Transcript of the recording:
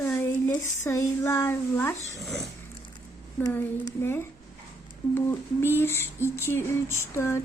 Böyle sayılar var. Böyle. Bu 1, 2, 3, 4.